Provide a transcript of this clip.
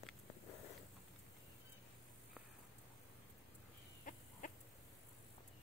(no speech)